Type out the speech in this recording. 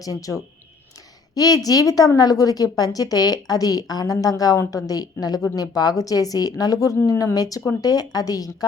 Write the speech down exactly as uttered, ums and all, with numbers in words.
ఆలోచించు. ఈ జీవితం నలుగురికి పంచితే అది ఆనందంగా ఉంటుంది. నలుగురిని బాగు చేసి నలుగురు నిన్ను మెచ్చుకుంటే అది ఇంకా.